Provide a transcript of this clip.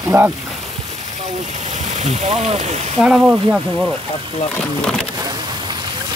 একটা বড় কি আছে বড়।